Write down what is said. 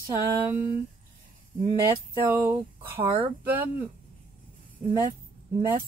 Some methocarbamol.